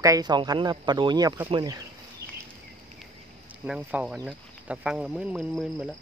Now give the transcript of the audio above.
ไก่สองคันครับ ปลาโดเงียบครับมื้อนี้ นั่งเฝ้ากันนะ แต่ฟังก็มึนๆๆ หมดแล้ว